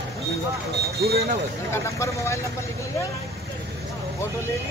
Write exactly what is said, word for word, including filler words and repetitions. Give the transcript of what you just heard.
दूर रहना बस। इनका number, mobile number लिख लिया, फोटो ले लिया।